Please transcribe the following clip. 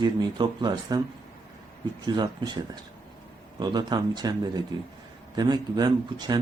120'yi toplarsam 360 eder. O da tam bir çember ediyor. Demek ki ben bu çember